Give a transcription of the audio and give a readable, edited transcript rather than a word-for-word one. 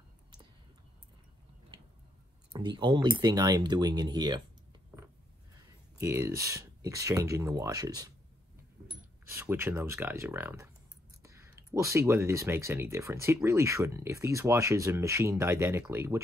The only thing I am doing in here is exchanging the washers, switching those guys around. We'll see whether this makes any difference. It really shouldn't. If these washers are machined identically, which